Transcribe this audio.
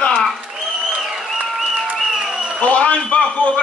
That. I'll hand back over.